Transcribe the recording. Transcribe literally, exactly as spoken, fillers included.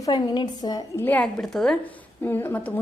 Five minutes ಇಲ್ಲೇ ಆಗಿಬಿಡ್ತದೆ. ಮತ್ತು.